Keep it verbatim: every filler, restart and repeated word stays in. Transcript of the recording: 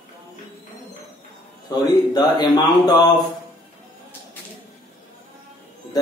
sorry the amount of.